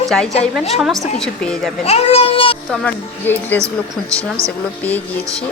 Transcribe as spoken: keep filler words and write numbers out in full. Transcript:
যাই চাইবেন সমস্ত কিছু পেয়ে যাবেন। তো আমরা যেই ড্রেসগুলো খুঁজছিলাম সেগুলো পেয়ে গিয়েছি।